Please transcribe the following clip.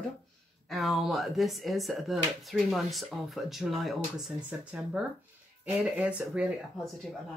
This is the 3 months of July, August, and September. It is really a positive alignment.